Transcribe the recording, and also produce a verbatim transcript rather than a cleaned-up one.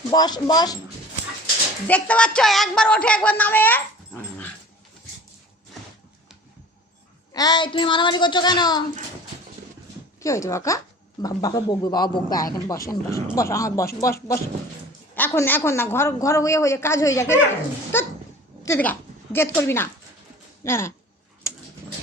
বস বস। দেখতে পাচ্ছ, একবার ওঠে একবার নামে। এই তুমি মারামারি করছো কেন? কি হয়েছে বাবা? বাবা বকবে, বাবা বকবে। এখন বসেন, বস বস, আমার বস বস বস। এখন এখন না, ঘর ঘর হয়ে হয়ে কাজ হয়ে যাবে। তো তুই জেদ করবি না, না না।